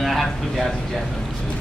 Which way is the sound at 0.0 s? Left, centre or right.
Centre.